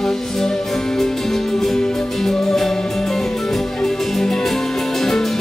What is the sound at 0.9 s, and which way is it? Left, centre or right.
Music, centre.